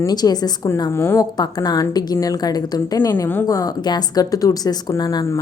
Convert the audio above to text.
అన్నీ చేసేసుకున్నాము. ఒక పక్కన ఆంటీ గిన్నెలు కడుగుతుంటే నేనేమో గ్యాస్ గట్టు తుడిసేసుకున్నాను అనమాట.